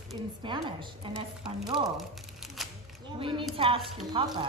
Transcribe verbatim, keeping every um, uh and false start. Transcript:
In Spanish, en español. We need to ask your papa.